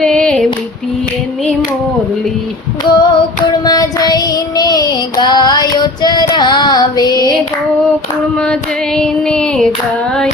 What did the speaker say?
મીઠી એની મોરલી. ગોકુળમાં જઈને ગાયો ચરાવે. ગોકુળમાં જઈને ગાય.